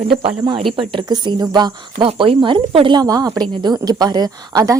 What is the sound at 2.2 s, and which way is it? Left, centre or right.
Speech, right.